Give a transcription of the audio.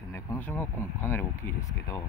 ね、この小学校もかなり大きいですけど。